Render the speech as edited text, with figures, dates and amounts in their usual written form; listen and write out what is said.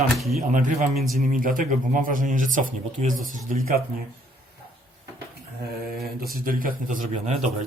A nagrywam między innymi dlatego, bo mam wrażenie, że cofnie, bo tu jest dosyć delikatnie to zrobione. Dobra.